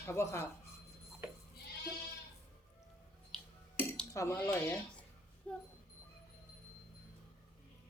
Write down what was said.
เขาบอกข่าว ข่าวมาอร่อยนะ